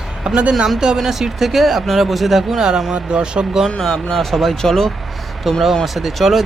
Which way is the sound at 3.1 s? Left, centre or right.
Right.